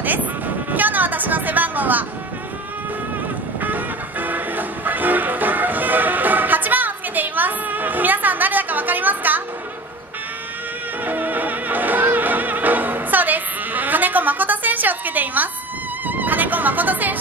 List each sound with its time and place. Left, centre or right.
0.7 s vehicle: right
3.6 s music: right
11.1 s music: right